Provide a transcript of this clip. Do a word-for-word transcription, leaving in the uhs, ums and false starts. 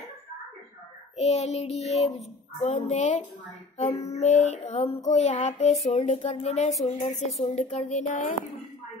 ये एलईडी ये बंद है। हमें हमको यहाँ पे सोल्ड कर देना है, सोल्डर से सोल्ड कर देना है।